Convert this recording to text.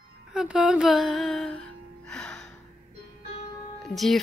بابا.